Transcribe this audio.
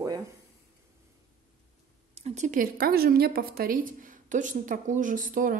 А теперь, как же мне повторить точно такую же сторону?